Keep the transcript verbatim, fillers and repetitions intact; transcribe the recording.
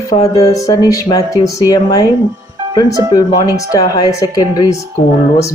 Father Sanish Matthew C M I, Principal, Morning Star Higher Secondary School, was